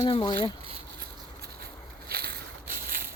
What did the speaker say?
Немає.